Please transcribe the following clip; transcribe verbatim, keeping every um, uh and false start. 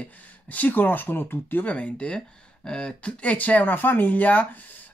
Si conoscono tutti ovviamente, eh, e c'è una famiglia.